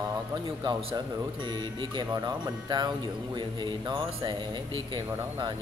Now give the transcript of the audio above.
Có nhu cầu sở hữu thì đi kèm vào đó, mình trao nhượng quyền thì nó sẽ đi kèm vào đó là.